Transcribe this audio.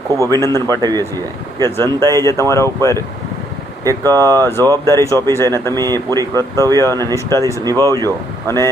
ખૂબ અભિનંદન પાઠવીએ છીએ કે જનતાએ જે તમારા ઉપર એક જવાબદારી સોંપી છે અને તમે પૂરી કર્તવ્ય અને નિષ્ઠાથી નિભાવજો અને.